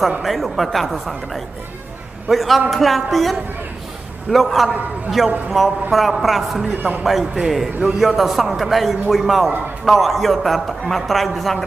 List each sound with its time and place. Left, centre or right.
0.2 s a man's voice: centre
6.8 s a man's voice: right
7.1 s a man's voice: centre